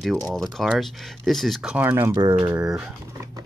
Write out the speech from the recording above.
Do all the cars. This is car number.